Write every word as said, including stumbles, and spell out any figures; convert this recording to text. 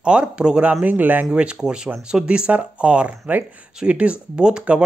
or programming language course one. So these are or, right? So it is both covered.